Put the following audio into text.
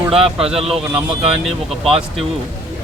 కూడా ప్రజల్లో ఒక నమ్మకాన్ని, ఒక పాజిటివ్.